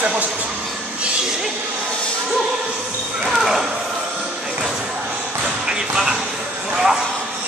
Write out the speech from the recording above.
I get 5.